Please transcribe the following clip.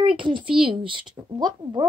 Very confused. What world?